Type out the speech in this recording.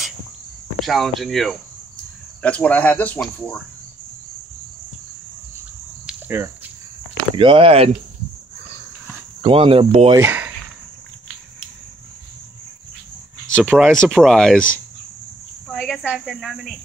I'm challenging you. That's what I had this one for. Here. Go ahead. Go on there, boy. Surprise, surprise. Well, I guess I have to nominate.